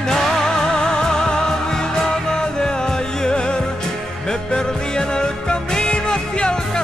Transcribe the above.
Mi dama de ayer, me perdí en el camino hacia el